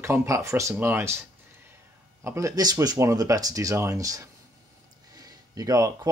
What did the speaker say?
Compact fluorescent lights. I believe this was one of the better designs. You got